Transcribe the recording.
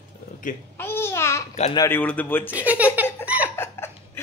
Okay, கண்ணாடி உளுந்து போச்சு.